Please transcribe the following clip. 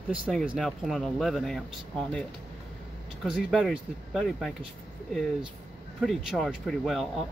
This thing is now pulling 11 amps on it because these batteries, the battery bank is pretty charged pretty well.